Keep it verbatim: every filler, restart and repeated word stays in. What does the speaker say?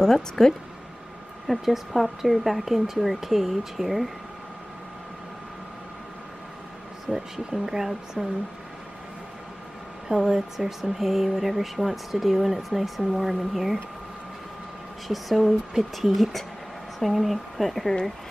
So that's good. I've just popped her back into her cage here so that she can grab some pellets or some hay, whatever she wants to do, and it's nice and warm in here. She's so petite, so I'm gonna put her